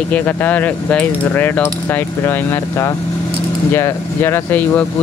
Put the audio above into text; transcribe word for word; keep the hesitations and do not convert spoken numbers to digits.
का था guys, red oxide primer था। जरा से ही वो।